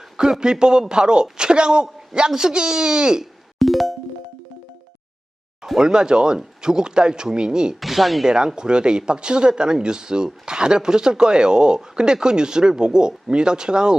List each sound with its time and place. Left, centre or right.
0.2 s speech: right
3.6 s music: centre
5.8 s speech: right
7.8 s speech: centre
8.3 s speech: right